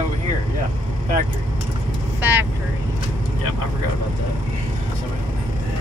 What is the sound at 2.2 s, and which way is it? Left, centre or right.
Vehicle, centre.